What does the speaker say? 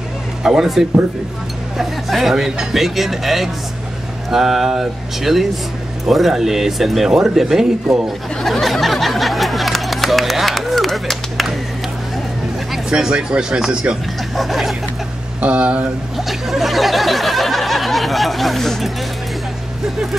I want to say perfect. I mean, bacon, eggs, chilies. Órale, es el mejor de Mexico. So yeah, it's perfect. Translate for us, Francisco.